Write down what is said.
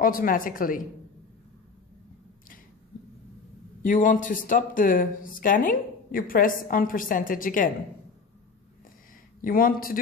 Automatically. You want to stop the scanning, you press on percentage again. You want to